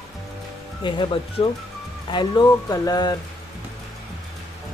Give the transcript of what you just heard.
ये है बच्चों येलो कलर।